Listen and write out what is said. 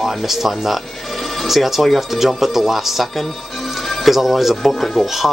I mistimed that. See, that's why you have to jump at the last second, because otherwise the book will go